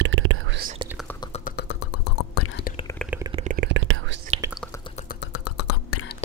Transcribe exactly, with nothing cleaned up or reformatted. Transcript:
Toasted coconut, toasted coconut.